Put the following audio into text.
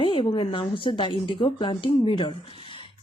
এবং এর নাম হচ্ছে the Indigo planting mirror.